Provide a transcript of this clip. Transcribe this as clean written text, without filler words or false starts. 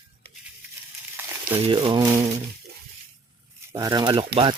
Ito yung parang alokbat.